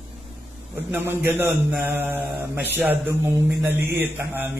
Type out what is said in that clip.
Huwag naman ganon na masyado mong minaliit ang aming